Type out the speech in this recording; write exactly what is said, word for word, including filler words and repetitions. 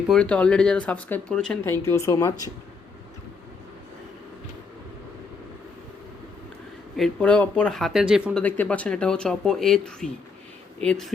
বিপরীতে অলরেডি যারা সাবস্ক্রাইব করেছেন, thank you so much. এরপরে অপোর হাতের যে ফোনটা দেখতে পাচ্ছেন, এটা হচ্ছে Oppo A three A three.